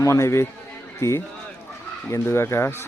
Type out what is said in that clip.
এমন এই ব্যক্তি গেন্দু কাকা।